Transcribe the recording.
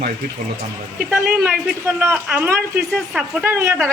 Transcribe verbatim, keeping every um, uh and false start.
মারপিট করলো তান লাগে? কিতালে মারপিট করলো, আমার পিছে সাপোর্টার হইয়া দাঁড়ায়।